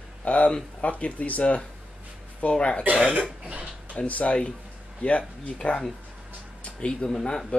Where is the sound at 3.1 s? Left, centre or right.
Right.